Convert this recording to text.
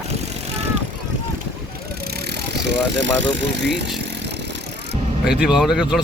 સો આ છે માધવપુર બીચ. અહીંથી ભાવનગર 3.